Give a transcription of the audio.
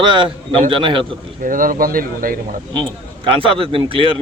ನಮ್ಮ ಜನ ಹೇಳ್ತೈತಿ. ಬೇರೆದವ್ರು ಬಂದು ಇಲ್ಲಿ ಗುಂಡಾಗಿರಿ ಮಾಡತ್ತೆ. ಕಾಣ್ಸಾತೈತಿ ನಿಮ್ಗೆ ಕ್ಲಿಯರ್.